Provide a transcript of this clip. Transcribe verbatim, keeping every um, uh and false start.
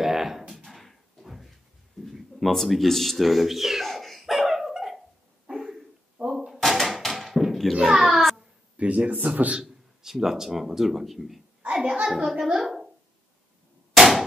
Be. Nasıl bir geçişti öyle. Hop. Girmedi. Beceri sıfır. Şimdi atacağım ama dur bakayım bir. Hadi at bakalım.